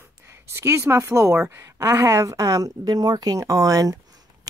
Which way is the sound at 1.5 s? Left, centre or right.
Right.